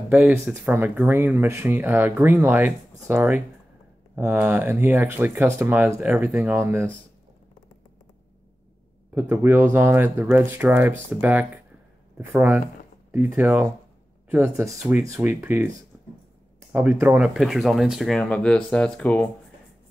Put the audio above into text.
Base, it's from a green machine, Greenlight, sorry. And he actually customized everything on this. Put the wheels on it, the red stripes, the back, the front, detail. Just a sweet, sweet piece. I'll be throwing up pictures on Instagram of this. That's cool.